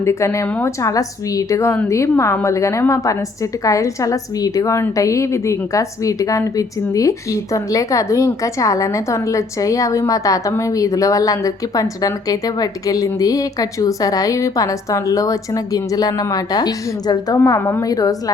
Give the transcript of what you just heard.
అందుకనేమో చాలా స్వీట్ గా ఉంది. మామూలుగానే మా పనస చెట్టు కాయలు చాలా స్వీట్ గా ఉంటాయి. ఇది ఇంకా స్వీట్ గా అనిపించింది. ఈ తొనలే కాదు, ఇంకా చాలానే తొనలు వచ్చాయి. అవి మా తాతమ్మ వీధిలో వాళ్ళందరికీ పంచడానికి అయితే పట్టుకెళ్ళింది. ఇక్కడ చూసారా, ఇవి పనస తొనలో వచ్చిన గింజలు అన్నమాట. ఈ గింజలతో మా అమ్మమ్మ ఈ రోజు.